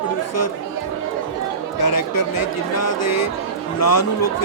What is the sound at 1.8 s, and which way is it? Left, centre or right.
Speech, left.